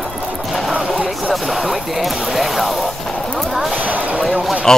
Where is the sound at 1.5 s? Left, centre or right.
Centre.